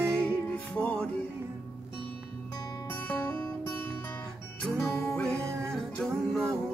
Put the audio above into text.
For the end. I don't know where and I don't know.